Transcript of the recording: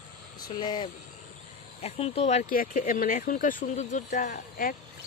আসলে এখন তো আর কি মানে এখনকার সৌন্দর্যটা এক।